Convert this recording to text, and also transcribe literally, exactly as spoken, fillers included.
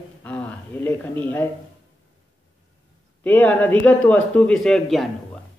हाँ ये लेखनी है। ते अनधिगत वस्तु विषय ज्ञान हुआ।